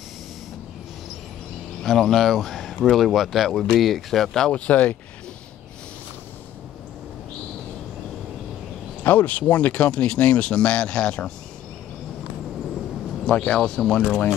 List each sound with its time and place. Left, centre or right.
1.8 s speech: centre
4.5 s speech: left
9.0 s speech: left
13.3 s speech: left
13.7 s speech: centre
14.0 s speech: left